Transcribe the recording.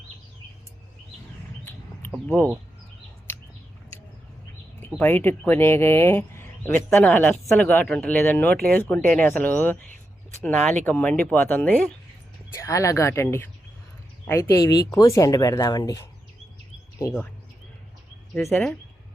అబ్బో, బయటకు కొనే విత్తనాలు అస్సలు ఘాటు ఉండలేదండి. నోట్లో వేసుకుంటేనే అసలు నాలిక మండిపోతుంది. చాలా ఘాటండి. అయితే ఇవి కోసి ఎండబెడదామండి. ఇగో చూసారా?